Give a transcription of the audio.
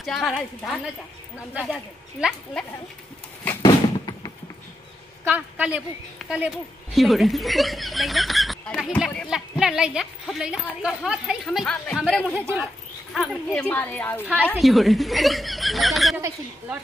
जा। धारा इसे धार। ना जा। ना जा। ला, ला। का लेबू? का लेबू? ले ले। नहीं, ले, ले, ले, ले ले, खूब ले ले। कहत है हमें, हमरे मुँहे जिन। हमके मारे आऊ। हाँ, ऐसे ही। चल, चल, ऐसे ही। लौट।